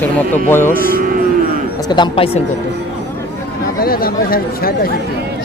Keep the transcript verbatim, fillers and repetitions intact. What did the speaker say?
এর মতো বয়স। আজকে দাম পাইছেন কত? দাম ষাট আশি।